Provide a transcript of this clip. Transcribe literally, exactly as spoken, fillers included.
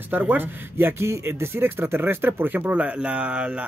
Star Wars. Y aquí eh, decir extraterrestre, por ejemplo, la, la, la,